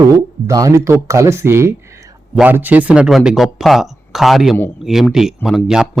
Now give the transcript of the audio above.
దానితో కలిసి వారు చేసినటువంటి గొప్ప కార్యము ఏమిటి మనం జ్ఞాపకం.